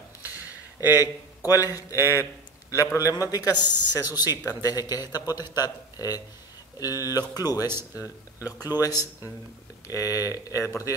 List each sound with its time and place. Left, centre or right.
0.2 s a sound: centre
1.5 s a man's voice: left
8.0 s a man's voice: left